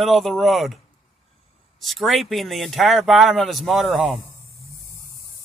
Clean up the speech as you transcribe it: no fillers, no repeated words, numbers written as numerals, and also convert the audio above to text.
Middle of the road, scraping the entire bottom of his motorhome.